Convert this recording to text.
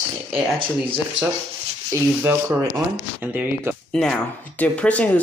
It actually zips up. You Velcro it on, and there you go. Now, the person who's